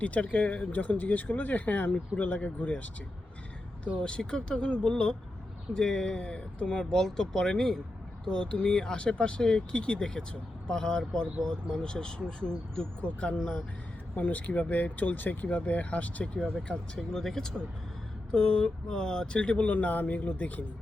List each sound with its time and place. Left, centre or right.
0.0 s speech: left
4.0 s speech: centre
14.2 s speech: left
16.6 s speech: centre
18.3 s speech: left